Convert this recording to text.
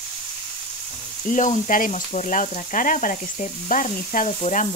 Lo untaremos por la otra cara para que esté barnizado por ambos.